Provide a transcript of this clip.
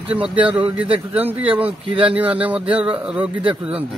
ମଧ୍ୟ ରୋଗୀ ଦେଖୁଛନ୍ତି ଏବଂ କିରାନୀ ମାନେ ମଧ୍ୟ ରୋଗୀ ଦେଖୁଛନ୍ତି।